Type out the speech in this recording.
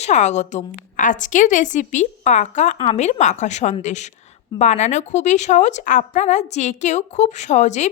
স্বাগতম। আজকের রেসিপি পাকা আমের মাখা সন্দেশ। বানানো খুবই সহজ, আপনারা যে কেউ খুব সহজেই।